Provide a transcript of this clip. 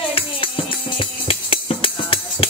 में।